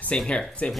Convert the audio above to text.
Same here, same here.